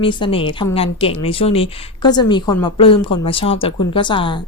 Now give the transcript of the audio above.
มีเสน่ห์ทำงานเก่งในช่วงนี้ ก็จะมีคนมาปลื้มคนมาชอบ แต่คุณก็จะ